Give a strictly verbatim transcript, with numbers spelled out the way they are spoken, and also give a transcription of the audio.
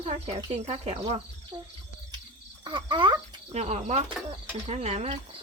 ข้าแขวชิงข้าแขวบ่ เอาออกบ่อ่ะหาหนามา